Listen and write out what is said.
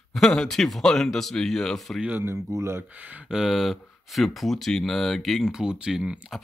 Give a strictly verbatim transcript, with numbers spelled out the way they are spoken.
Die wollen, dass wir hier erfrieren im Gulag. Äh, für Putin, äh, gegen Putin.